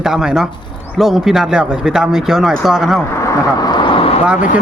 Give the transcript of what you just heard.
ตามให้เนาะโลกของพี่นัทแล้วก็จะไปตามแม่เขียวหน่อยต่อกันเฮานะครับ ว่าแม่เขียว